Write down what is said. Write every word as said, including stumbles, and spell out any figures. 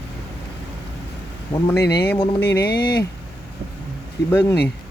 หมุนมานี่นี่หมุนมานี่นี่ ที่เบิ้งนี่